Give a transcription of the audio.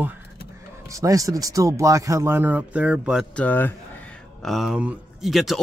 It's nice that it's still a black headliner up there, but you get to